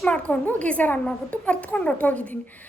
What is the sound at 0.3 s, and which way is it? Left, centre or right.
A woman's voice, left.